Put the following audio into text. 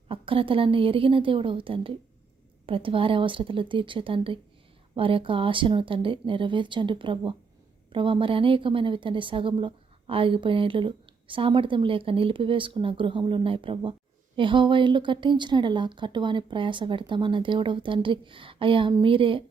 అక్రతలన్నీ ఎరిగిన దేవుడవు తండ్రి. ప్రతి వారి అవసరతలు తీర్చే తండ్రి, వారి యొక్క ఆశను తండ్రి నెరవేర్చండి ప్రభు. ప్రభా, మరి అనేకమైనవి తండ్రి సగంలో ఆగిపోయిన ఇల్లులు, సామర్థ్యం లేక నిలిపివేసుకున్న గృహములు ఉన్నాయి ప్రభు. యెహోవా ఇల్లు కట్టించిన యెడల కట్టువాని ప్రయాస పెడతామన్న దేవుడవు తండ్రి. అయ్యా, మీరే.